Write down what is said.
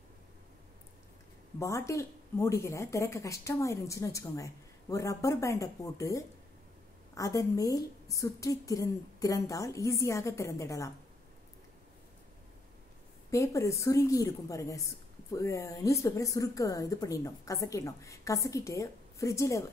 பாட்டில் மூடிகளை திறக்க கஷ்டமாக இருந்துச்சுன்னு வச்சுக்கோங்க, ஒரு ரப்பர் பேண்டை போட்டு அதன் மேல் சுற்றி திறந்தால் ஈஸியாக திறந்துடலாம். பேப்பர் சுருங்கி இருக்கும் பாருங்க, நியூஸ் பேப்பரை சுருக்க இது பண்ணிடணும், கசக்கிடணும். கசக்கிட்டு ஃப்ரிட்ஜில்.